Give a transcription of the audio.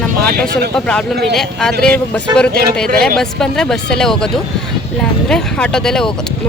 ನಮ್ಮ ಆಟೋ ಸ್ವಲ್ಪ ಪ್ರಾಬ್ಲಮ್ ಇದೆ, ಆದರೆ ಇವಾಗ ಬಸ್ ಬರುತ್ತೆ ಅಂತ ಇದ್ದಾರೆ. ಬಸ್ ಬಂದರೆ ಬಸ್ಸಲ್ಲೇ ಹೋಗೋದು, ಇಲ್ಲ ಅಂದರೆ ಆಟೋದಲ್ಲೇ ಹೋಗೋದು.